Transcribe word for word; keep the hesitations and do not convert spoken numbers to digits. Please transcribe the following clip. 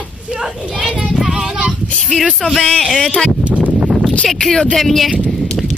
Świrusowe e, ta... Uciekli ode mnie.